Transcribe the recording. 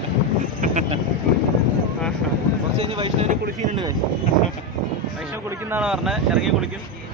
കുറച്ച് കഴിഞ്ഞ് വൈഷ്ണവിനെ കുളിസീനുണ്ട്. വൈഷ്ണവ് കുളിക്കുന്നതാണ് പറഞ്ഞത്, ഇറങ്ങി കുളിക്കും.